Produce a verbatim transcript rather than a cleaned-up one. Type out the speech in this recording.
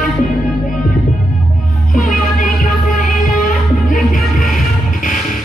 Who you think you're frontin' on? Like